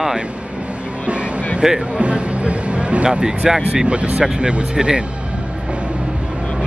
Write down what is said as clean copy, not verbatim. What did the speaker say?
Hit. Not the exact seat, but the section it was hit in.